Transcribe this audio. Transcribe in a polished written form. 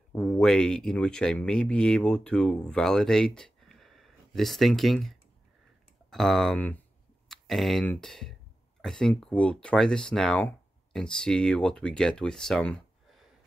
Way in which I may be able to validate this thinking. And I think we'll try this now and see what we get with some.